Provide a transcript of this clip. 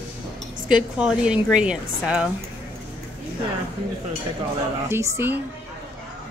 It's good quality ingredients, so. Yeah, I'm just gonna take all that off. DC.